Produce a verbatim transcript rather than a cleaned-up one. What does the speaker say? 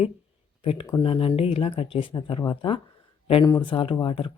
పెట్టుకున్నానండి. ఇలా కట్ చేసిన తర్వాత రెండు మూడు సార్లు వాటర్.